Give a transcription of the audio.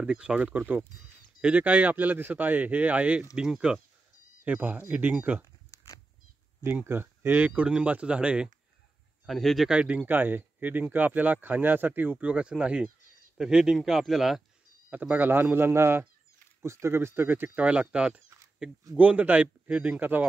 हार्दिक स्वागत करतो. हे जे काही आपल्याला दिसत आहे हे आहे डिंक. हे पहा, हे डिंक डिंक हे कडुनिंबाचं झाड आहे आणि हे जे काही डिंक आहे हे डिंक आपल्याला खाण्यासाठी उपयोगाचं नाही, तर हे डिंक आपल्याला आता बघा लहान मुलांना पुस्तकं बिस्तकं चिकटवायला लागतात, एक गोंद टाईप हे डिंकाचा.